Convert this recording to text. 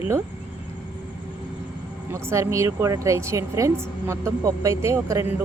ఒకసారి మీరు కూడా ట్రై చేయండి ఫ్రెండ్స్. మొత్తం పప్పు అయితే ఒక 2